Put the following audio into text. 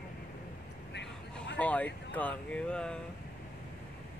Hỏi còn như.